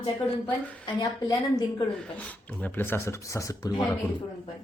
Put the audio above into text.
आमच्याकडून पण आणि आपल्या नंदींकडून पण. आणि आपल्या सासट सासट परिवाराकडून. फॅमिलीकडून पण.